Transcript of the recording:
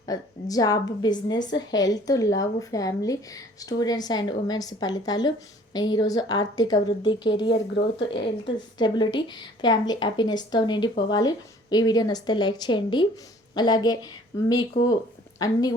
Job, business, health, love, family, students and womens ఫలితాలు. ఈరోజు ఆర్థిక వృద్ధి, career growth, health stability, family హ్యాపీనెస్తో నిండిపోవాలి. ఈ వీడియో నచ్చితే లైక్ చేయండి. అలాగే మీకు అన్నీ.